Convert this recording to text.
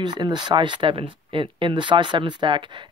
Used in the size 7 stack.